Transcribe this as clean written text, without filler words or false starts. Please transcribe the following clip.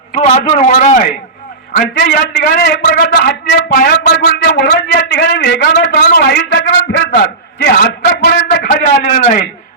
तू अजून वर आहे. आणि ते या ठिकाणी एक प्रकारचा हत्ती पायात पाय करून ते वरच या ठिकाणी वेगानं चालून वायुचक्रात फिरतात. ते आतापर्यंत खाली आलेले नाहीत.